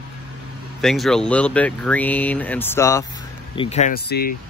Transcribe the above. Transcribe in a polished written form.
Things are a little bit green and stuff. You can kind of see.